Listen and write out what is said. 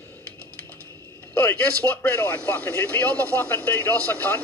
Hey, guess what, red-eyed fucking hippie? I'm a fucking DDoSer cunt.